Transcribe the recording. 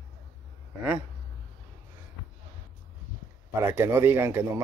¿Eh? Para que no digan que nomás.